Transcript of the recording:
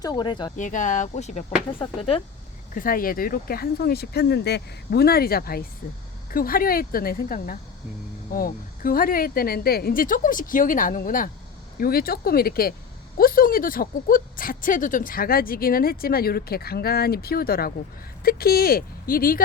쪽을 해줘. 얘가 꽃이 몇 번 폈었거든. 그 사이에도 이렇게 한 송이씩 폈는데 모나리자 바이스. 그 화려했던 애 생각나? 그 화려했던 애인데 이제 조금씩 기억이 나는구나. 요게 조금 이렇게 꽃송이도 적고 꽃 자체도 좀 작아지기는 했지만 이렇게 간간히 피우더라고. 특히 이 리가.